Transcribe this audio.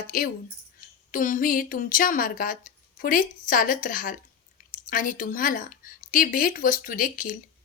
येऊन तुम्ही तुमच्या मार्गात पुढे चालत राहाल आणि तुम्हाला ती भेटवस्तू देखील.